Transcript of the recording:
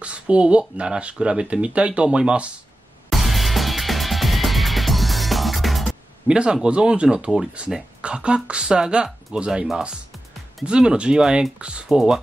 X4 を鳴らし比べてみたいと思います。皆さんご存知の通りですね、価格差がございます。ZOOM の G1X4 は